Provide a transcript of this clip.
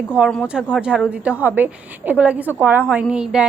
ঘর মোছা, ঘর ঝাড়ু দিতে হবে, এগুলো কিছু করা হয়নি। দেন।